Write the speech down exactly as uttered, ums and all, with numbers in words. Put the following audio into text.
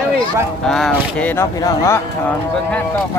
อ่าโอเคเนาะพี่น้องเนาะ เบิ่งห้างต่อไป.